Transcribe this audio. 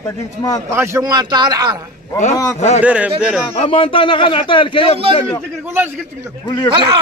غشو ما طالعه. درهم درهم. اما انت أنا غنعطيها لك. والله والله قلت لك.